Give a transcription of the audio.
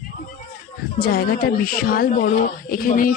জায়গাটা বিশাল বড়, এখানে।